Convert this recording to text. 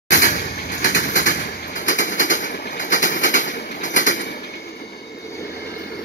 (no speech)